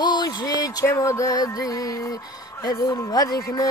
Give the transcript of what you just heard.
გულში ჩემო დედი, ედურმად იქნე.